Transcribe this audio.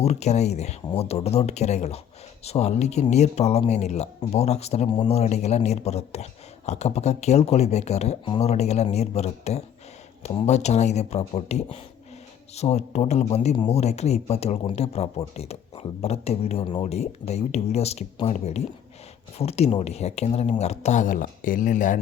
ಮೂರು ಕೆರೆ ಇದೆ, ಮೂರು ದೊಡ್ಡ ದೊಡ್ಡ ಕೆರೆಗಳು. ಸೊ ಅಲ್ಲಿಗೆ ನೀರು ಪ್ರಾಬ್ಲಮ್ ಏನಿಲ್ಲ. ಬೋರ್ ಹಾಕ್ಸಿದ್ರೆ 300 ಅಡಿಗೆಲ್ಲ ನೀರು ಬರುತ್ತೆ. ಅಕ್ಕಪಕ್ಕ ಕೇಳ್ಕೊಳ್ಳಿ ಬೇಕಾದ್ರೆ, 300 ಅಡಿಗೆಲ್ಲ ನೀರು ಬರುತ್ತೆ. ತುಂಬ ಚೆನ್ನಾಗಿದೆ property. So total ಬಂದು 3 ಎಕರೆ 27 ಗುಂಟೆ ಪ್ರಾಪರ್ಟಿ ಇದು. ಅಲ್ಲಿ ಬರುತ್ತೆ, ವಿಡಿಯೋ ನೋಡಿ. ದಯವಿಟ್ಟು ವಿಡಿಯೋ ಸ್ಕಿಪ್ ಮಾಡಬೇಡಿ, ಪೂರ್ತಿ ನೋಡಿ. ಯಾಕೆಂದರೆ ನಿಮ್ಗೆ ಅರ್ಥ ಆಗಲ್ಲ ಎಲ್ಲಿ ಲ್ಯಾಂಡ್.